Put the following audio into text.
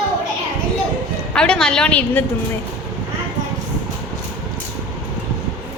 അവിടെ നല്ലോണം ഇരുന്ന് തിന്ന്.